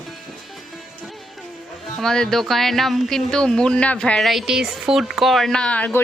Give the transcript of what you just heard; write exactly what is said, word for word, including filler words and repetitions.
আমাদের দোকানের নাম কিন্তু মুন্না varieties food corner.